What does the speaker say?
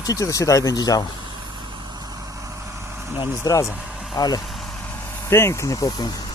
Zobaczycie, co się dalej będzie działo. Ja nie zdradzam, ale pięknie popiął.